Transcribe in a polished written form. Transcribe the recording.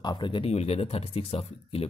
After getting, you will get the 36 of kilo.